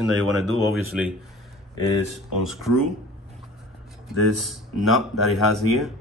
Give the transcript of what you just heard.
That you want to do, obviously, is unscrew this nut that it has here.